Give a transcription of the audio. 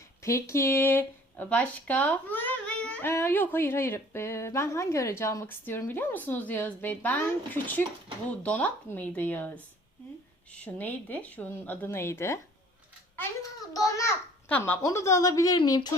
Peki başka? Yok, hayır hayır. Ben hangi aracı almak istiyorum biliyor musunuz Yağız Bey? Ben küçük bu donat mıydı Yağız? Şu neydi? Şunun adı neydi? Anne bu donat. Tamam, onu da alabilir miyim?